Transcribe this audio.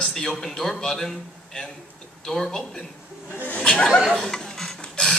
The open door button, and the door opened.